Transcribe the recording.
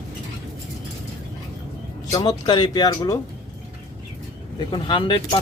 চমৎকার এই পেয়ারগুলো দেখুন, 100।